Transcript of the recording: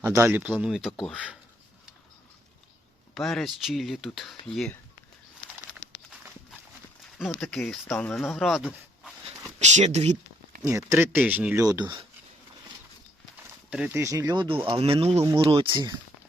А далі планую також. Перець чилі тут є. Ну, такий стан винограду. Ще 2, ні, 3 тижні льоду. 3 тижні льоду, а в минулому році.